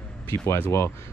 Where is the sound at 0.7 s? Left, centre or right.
Left.